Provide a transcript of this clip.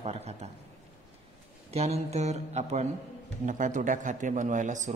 व्यापार खाता. त्यानंतर आपण नफा तोटा खाते बनवायला सुरुवात.